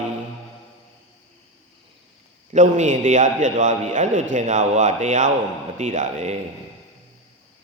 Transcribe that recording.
လှုပ်မိရင်တရားပြတ်သွားပြီအဲ့လိုထင်တာကတရားကိုမသိတာပဲ။